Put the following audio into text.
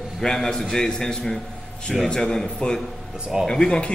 Grandmaster Jay's henchmen shooting each other in the foot. That's all. And we're gonna keep.